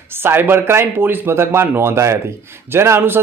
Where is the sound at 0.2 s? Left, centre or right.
Right.